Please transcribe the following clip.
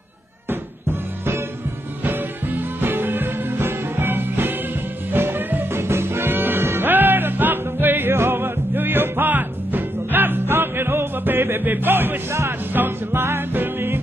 Heard about the way you overdo your part. So let's talk it over, baby, before we start. Don't you lie to me.